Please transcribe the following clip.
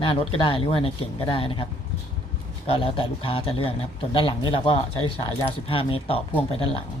หน้ารถก็ได้หรือว่าในเก๋งก็ได้นะครับ ก็แล้วแต่ลูกค้าจะเลือกนะครับส่วนด้านหลังนี้เราก็ใช้สายยาว 15 เมตรต่อพ่วงไปด้านหลัง